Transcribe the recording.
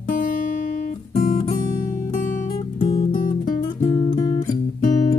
(no speech)